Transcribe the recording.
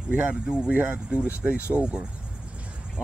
We had to do what we had to do to stay sober.